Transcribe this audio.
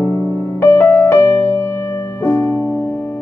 (no speech)